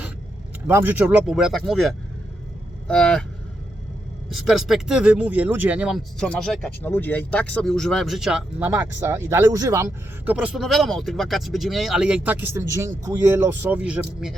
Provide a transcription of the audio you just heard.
Wam życzę urlopu, bo ja tak mówię, z perspektywy mówię, ludzie, ja nie mam co narzekać, no ludzie, ja i tak sobie używałem życia na maksa i dalej używam, tylko po prostu, no wiadomo, tych wakacji będzie mniej, ale ja i tak jestem, dziękuję losowi, że